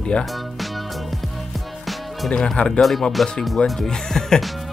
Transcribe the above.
Dia. Ini dengan harga 15 ribuan cuy.